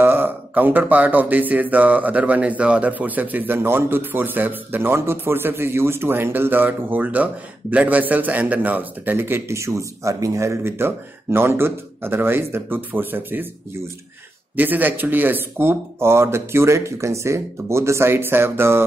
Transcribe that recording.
Counterpart of this is the other one is the other forceps is the non-tooth forceps. The non-tooth forceps is used to hold the blood vessels and the nerves. The delicate tissues are being held with the non-tooth, otherwise the tooth forceps is used. This is actually a scoop or the curette, you can say. Both the sides have the